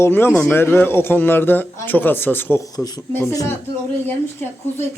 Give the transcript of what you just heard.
Olmuyor ama Merve o konularda çok hassas koku konusunda. Mesela dur oraya gelmişken kuzu eti.